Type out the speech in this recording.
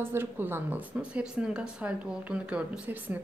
Gazları kullanmalısınız. Hepsinin gaz halde olduğunu gördünüz. Hepsini